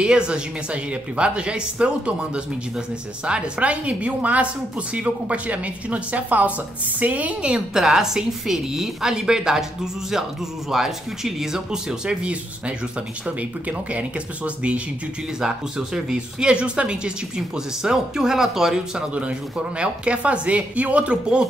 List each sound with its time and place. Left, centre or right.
0.0 s a woman's voice: centre
7.5 s speech: centre
10.7 s a woman's voice: centre
19.1 s a woman's voice: centre